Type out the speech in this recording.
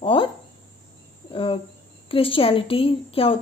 और क्रिश्चियनिटी क्या होता।